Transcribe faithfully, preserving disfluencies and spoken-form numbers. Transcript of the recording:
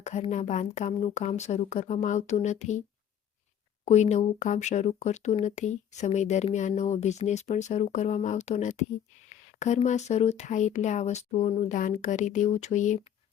ઘરના બાંધકામનું કામ શરૂ કરવામાં આવતું નથી. કોઈ નવું કામ શરૂ કરતું નથી. સમય દરમિયાન નવો બિઝનેસ પણ શરૂ કરવામાં આવતો નથી. ઘરમાં શરૂ થાય એટલે આ વસ્તુઓનું દાન કરી દેવું જોઈએ.